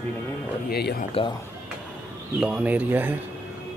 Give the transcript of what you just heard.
भी नहीं है। और ये यहाँ का लॉन एरिया है।